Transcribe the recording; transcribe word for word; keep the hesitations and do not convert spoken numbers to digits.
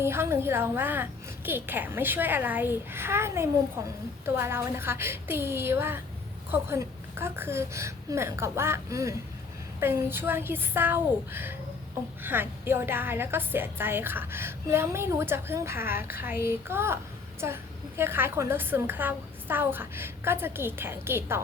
มีห้องหนึ่งที่ร้องว่ากรีดแขนไม่ช่วยอะไร ถ้าในมุมของตัวเรานะคะ ตีว่าคนคนก็คือเหมือนกับว่า อืม เป็นช่วงที่เศร้า อกหักเดียวดายแล้วก็เสียใจค่ะ แล้วไม่รู้จะพึ่งพาใครก็จะคล้ายๆคนโรคซึมเศร้าเศร้าค่ะ ก็จะกรีดแขนกรีดต่อ